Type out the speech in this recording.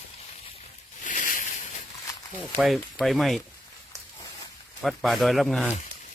ไฟไหม้ วัดป่าดอยรับงา